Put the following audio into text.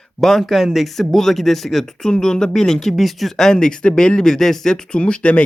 Banka endeksi buradaki destekle tutunduğunda bilin ki BIST 100 endeksi de belli bir desteğe tutunmuş demek.